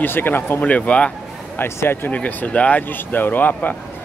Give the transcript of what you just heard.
Isso é que nós fomos levar às 7 universidades da Europa.